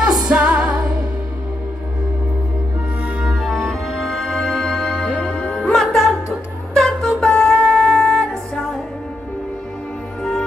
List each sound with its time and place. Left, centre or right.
0.0 s music: right
3.3 s music: centre